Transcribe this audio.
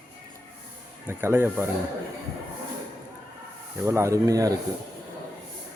இந்த கலையை பாருங்கள், எவ்வளோ அருமையாக இருக்குது.